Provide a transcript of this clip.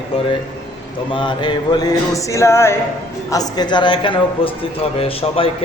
করে। তোমার এই বলির উসিলায় আজকে যারা এখানে উপস্থিত হবে সবাইকে।